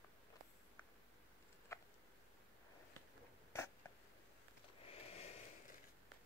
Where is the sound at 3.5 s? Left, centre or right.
Centre.